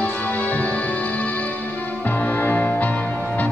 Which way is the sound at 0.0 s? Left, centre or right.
Left.